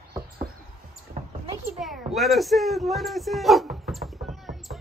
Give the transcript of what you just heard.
Mickey Bear. Let us in, let us in.